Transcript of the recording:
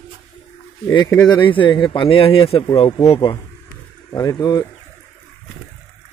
এইখিনি যে দেখিছে, এইখিনি পানী আহি আছে পূৰা ওপৰৰ পৰা পানীটো।